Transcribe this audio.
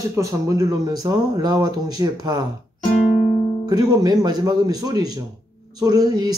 또 3번 줄 놓으면서 라와 동시에 파. 그리고 맨 마지막 음이 솔이죠. 솔은 이